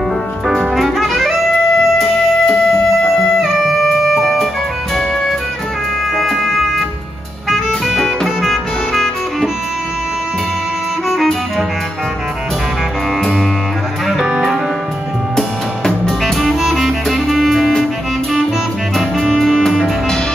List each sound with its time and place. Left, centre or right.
0.5 s music: centre
3.3 s music: centre
6.1 s music: centre
15.3 s music: centre
18.9 s music: centre